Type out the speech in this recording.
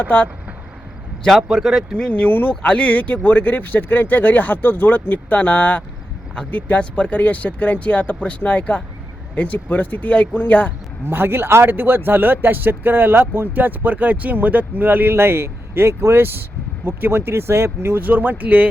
जातात. ज्या प्रकारे तुम्ही निवडणूक आली की गोरगरीब शेतकऱ्यांच्या घरी हात जोडत निघताना, अगदी त्याच प्रकारे या शेतकऱ्यांची आता प्रश्न आहे का, यांची परिस्थिती ऐकून घ्या. मागील 8 दिवस झालं त्या शेतकऱ्याला कोणत्याच प्रकारची मदत मिळालेली नाही. एक वेळेस मुख्यमंत्री साहेब न्यूजवर म्हटले.